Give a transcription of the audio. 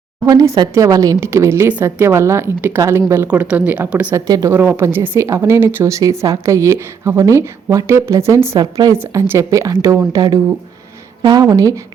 అవని సత్య వాళ్ళ ఇంటికి వెళ్ళి సత్య వాళ్ళ ఇంటి కాలింగ్ బెల్ కొడుతుంది. అప్పుడు సత్య డోర్ ఓపెన్ చేసి అవనిని చూసి షాక్ అయ్యి, "అవని, what a pleasant surprise" అని చెప్పి అంటూ ఉంటాడు. రావని.